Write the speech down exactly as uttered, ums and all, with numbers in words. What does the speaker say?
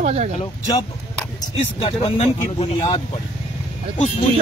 जब इस गठबंधन की बुनियाद पड़ी, उस बुनियाद।